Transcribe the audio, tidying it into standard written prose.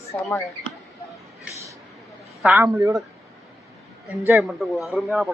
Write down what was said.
செமங்க. ஃபேமிலியோட என்ஜாய் பண்ணுற ஒரு அருமையான படம்.